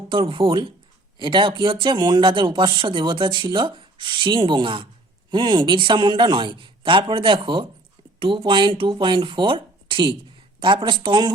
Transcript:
উত্তর ভুল। এটা কি হচ্ছে? মুন্ডাদের উপাস্য দেবতা ছিল সিংবোঙা, বিরসা মুন্ডা নয়। তারপরে দেখো 2.2.4 ঠিক। তারপরে স্তম্ভ।